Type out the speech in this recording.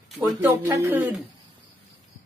ฝนตกทั้งคืน